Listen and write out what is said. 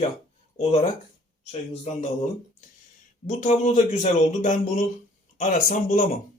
Olarak çayımızdan da alalım. Bu tablo da güzel oldu. Ben bunu arasam bulamam.